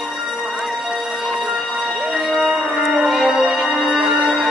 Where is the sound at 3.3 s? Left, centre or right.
Right.